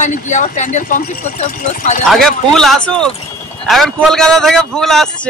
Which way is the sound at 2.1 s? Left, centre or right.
Centre.